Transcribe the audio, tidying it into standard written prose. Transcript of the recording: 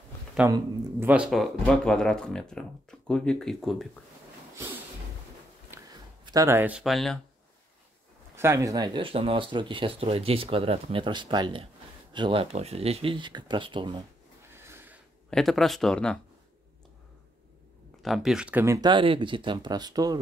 Там 2 квадратных метра. Вот, кубик и кубик. Вторая спальня. Сами знаете, что новостройки сейчас строят 10 квадратных метров спальни. Жилая площадь. Здесь видите, как просторно. Это просторно. Там пишут комментарии, где там простор.